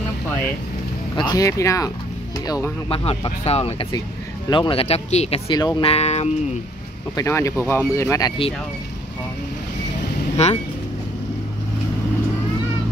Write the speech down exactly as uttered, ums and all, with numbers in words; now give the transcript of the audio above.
น้ำข่อย โอเคพี่น้องนี่โอมามาหอดปักซองแล้วก็สิลงแล้วก็จ็อกกี้ก็สิลงน้ำลงไปนอนอยู่ผู้พอมืออื่นวันอาทิตย์ เจ้าของ ฮะ